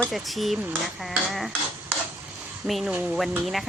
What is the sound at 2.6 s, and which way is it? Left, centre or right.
Speech, centre.